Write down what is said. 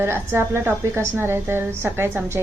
तर आजचा आपला टॉपिक असणार आहे, तर सकाळीच आमच्या.